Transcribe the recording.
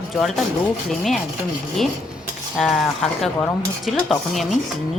জলটা লো ফ্লেমে একদম দিয়ে হালকা গরম হচ্ছিলো, তখনই আমি চিনি।